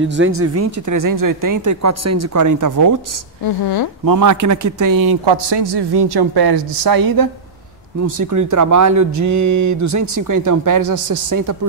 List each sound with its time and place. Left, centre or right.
0.0 s speech: right
3.4 s a woman's voice: left
4.0 s a man's voice: right